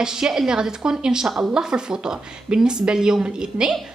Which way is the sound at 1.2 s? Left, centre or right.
Centre.